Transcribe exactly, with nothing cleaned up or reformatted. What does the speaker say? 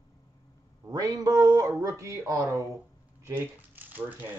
Rainbow rookie auto, Jake Virtanen.